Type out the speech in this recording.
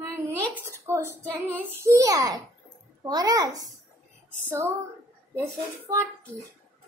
My next question is here for us. So this is 40.